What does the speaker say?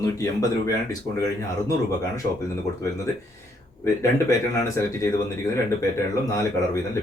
680 രൂപയാണ്. ഡിസ്കൗണ്ട് കഴിഞ്ഞ് 600 രൂപക്കാണ് ഷോപ്പിൽ നിന്ന് കൊടുത്തു വരുന്നത്. രണ്ട് പാറ്റേണാണ് സെലക്ട് ചെയ്ത് വന്നിരിക്കുന്നത്. രണ്ട് പാറ്റേണിലും നാല് കളർ വീതം.